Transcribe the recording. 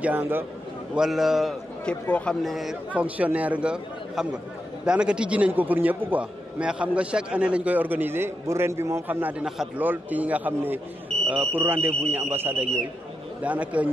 Nga wala képp koo xam ne fonctionnaire nga, xam nga daanaka tijji nañ ko pour ñëpp quoi. Mais xam nga chaque année lañ koy organiser. Bu ren bi moom xam naa dina xat lool ci ñi nga xam ne pour rendez-vous ñu ambassade ak yooyu daanaka.